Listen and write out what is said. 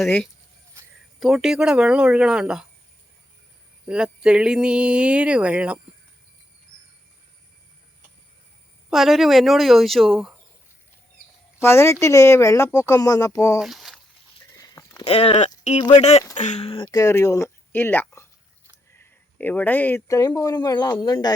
അതെ, തോട്ടിൽ കൂടെ വെള്ളം ഒഴുകണുണ്ടോ? നല്ല തെളിനീര് വെള്ളം. പലരും എന്നോട് ചോദിച്ചു, 18-ലെ വെള്ളപ്പൊക്കം വന്നപ്പോൾ ഇവിടെ കയറിയോന്ന്. ഇല്ല, ഇവിടെ ഇത്രയും പോലും വെള്ളം അന്നുണ്ടായി.